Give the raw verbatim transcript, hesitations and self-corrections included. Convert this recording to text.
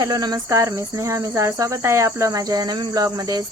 Hello, नमस्कार, मी स्नेहा मिसाळ. स्वागत आहे आपलं माझ्या या नवीन ब्लॉगमध्ये.